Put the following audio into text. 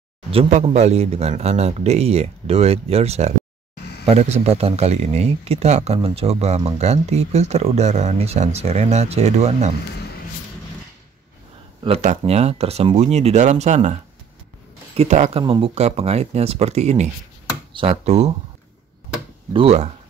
Jumpa kembali dengan anak DIY, Do It Yourself. Pada kesempatan kali ini, kita akan mencoba mengganti filter udara Nissan Serena C26. Letaknya tersembunyi di dalam sana. Kita akan membuka pengaitnya seperti ini. 1, 2.